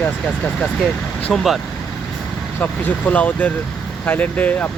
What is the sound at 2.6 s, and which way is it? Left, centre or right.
Speech, centre.